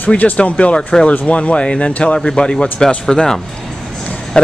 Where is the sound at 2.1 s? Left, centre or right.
Centre.